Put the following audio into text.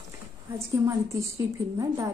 आज की हमारी तीसरी फिल्म है।